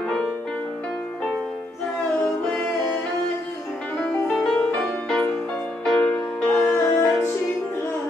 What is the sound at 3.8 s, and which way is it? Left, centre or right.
Music, centre.